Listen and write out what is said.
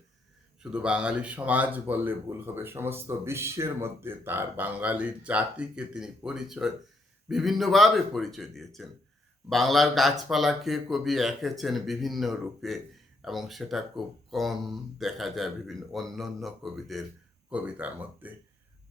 শুধু বাঙালি সমাজ বললে ভুল হবে, সমস্ত বিশ্বের মধ্যে তার বাঙালির জাতিকে তিনি বিভিন্নভাবে পরিচয় দিয়েছেন। বাংলার গাছপালাকে কবি এঁকেছেন বিভিন্ন রূপে এবং সেটা খুব কম দেখা যায় বিভিন্ন অন্য অন্য কবিদের কবিতার মধ্যে।